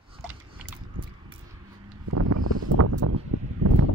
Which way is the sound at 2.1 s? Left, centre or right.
Right.